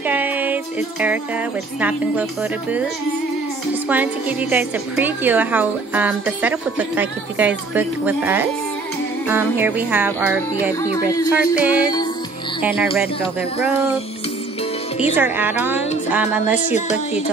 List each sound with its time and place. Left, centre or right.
0.0 s music: centre
1.8 s a woman's voice: centre
3.9 s a woman's voice: centre
15.1 s a woman's voice: centre